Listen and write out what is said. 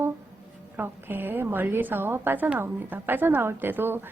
이렇게 멀리서 빠져나옵니다. 빠져나올 때도